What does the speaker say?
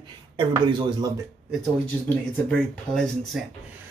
Everybody's always loved it. It's always just been, it's a very pleasant scent.